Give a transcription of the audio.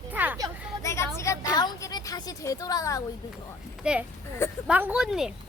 자, 내가 지금 나온 길을 다시 되돌아가고 있는 것 같아. 네. 망고님.